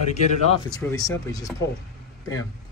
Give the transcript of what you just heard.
How to get it off, it's really simple. You just pull. Bam.